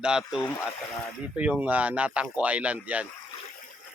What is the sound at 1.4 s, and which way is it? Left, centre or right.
Speech, right.